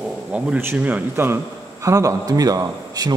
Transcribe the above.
마무리를 지으면 일단은 하나도 안 뜹니다.